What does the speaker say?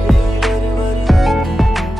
Birileri var.